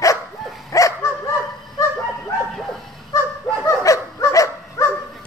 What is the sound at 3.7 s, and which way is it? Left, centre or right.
Dog, left.